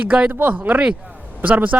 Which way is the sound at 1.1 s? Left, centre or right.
Right.